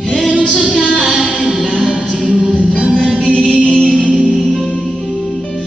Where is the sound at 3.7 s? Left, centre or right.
Left.